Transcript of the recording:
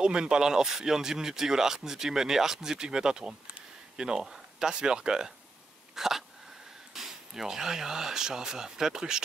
Oben hinballern auf ihren 77 oder 78 Meter, nee, 78 Meter Turm. Genau, das wäre doch geil. Ha. Ja. Ja, ja, Schafe. Bleibt ruhig.